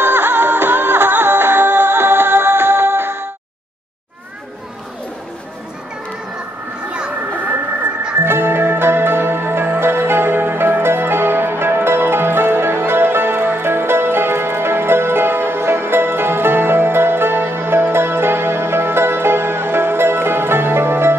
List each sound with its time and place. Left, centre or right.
0.0 s music: right
8.2 s music: right